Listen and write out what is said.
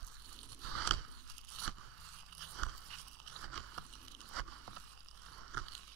(no speech)